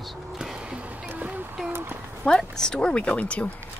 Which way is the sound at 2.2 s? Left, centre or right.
Centre.